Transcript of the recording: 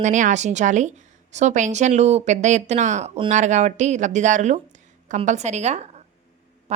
ఆశించాలి. సో పెన్షన్లు పెద్ద ఎత్తున ఉన్నారు కాబట్టి లబ్ధిదారులు కంపల్సరీగా.